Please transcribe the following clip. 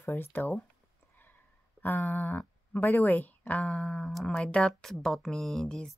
First doll. By the way, my dad bought me this.